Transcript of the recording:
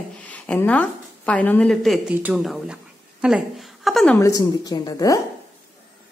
എന്നാ 11-ലിട്ട് എത്തിയിട്ടും ഉണ്ടാവില്ല അല്ലെ? അപ്പൊ നമ്മൾ ചിന്തിക്കേണ്ടത്